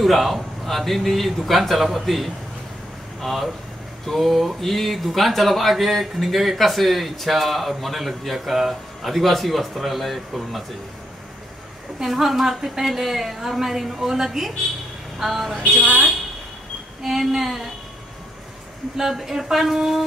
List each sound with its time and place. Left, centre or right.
0.0 s speech: centre
12.0 s a woman's voice: centre
15.8 s speech: right
17.0 s a woman's voice: centre
18.9 s a woman's voice: centre